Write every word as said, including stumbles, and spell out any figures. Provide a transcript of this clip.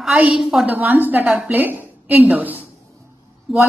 I for the ones that are played indoors.